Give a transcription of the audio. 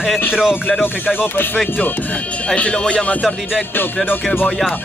Maestro, claro que caigo perfecto. A este lo voy a matar directo, claro que voy a.